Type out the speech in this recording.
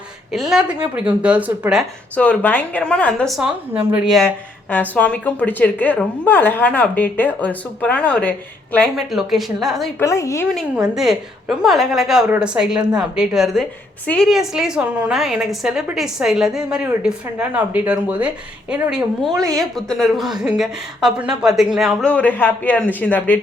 எல்லாத்துக்குமே பிடிக்கும், கேர்ள்ஸ் உட்பட. ஸோ ஒரு பயங்கரமான அந்த சாங் நம்மளுடைய சுவாமிக்கும் பிடிச்சிருக்கு. ரொம்ப அழகான அப்டேட்டு, ஒரு சூப்பரான ஒரு கிளைமேட் லொக்கேஷனில். அதுவும் இப்போல்லாம் ஈவினிங் வந்து ரொம்ப அழகழகாக அவரோட சைட்லேருந்து அப்டேட் வருது. சீரியஸ்லி சொல்லணுன்னா எனக்கு செலிப்ரிட்டிஸ் சைட்லேருந்து இது மாதிரி ஒரு டிஃப்ரெண்ட்டான அப்டேட் வரும்போது என்னுடைய மூளையே புத்துணர்வாகுங்க அப்படின்னா பார்த்துங்களேன். அவ்வளோ ஒரு ஹாப்பியாக இருந்துச்சு இந்த அப்டேட்.